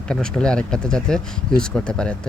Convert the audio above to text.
একটা নষ্ট হলে আরেকটাতে যাতে ইউজ করতে পারে। তো।